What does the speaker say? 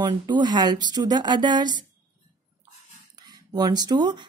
Want to helps to the others. Wants to